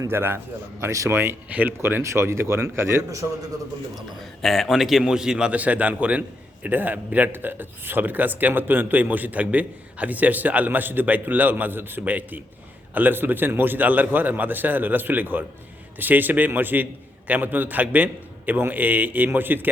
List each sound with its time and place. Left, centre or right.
0.1 s a man's voice: right
0.8 s speech: right
1.1 s a man's voice: right
1.5 s a man's voice: right
1.8 s a man's voice: right
4.4 s a man's voice: centre; by 19.6 s right